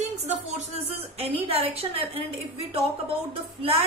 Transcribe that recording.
The forces is any direction, and if we talk about the flat